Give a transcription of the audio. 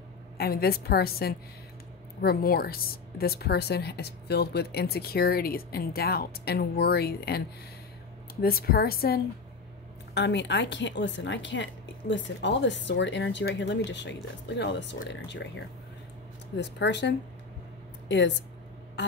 I mean, this person, remorse. This person is filled with insecurities and doubt and worry. And this person, I mean, I can't listen. All this sword energy right here. Let me just show you this. Look at all this sword energy right here. This person is,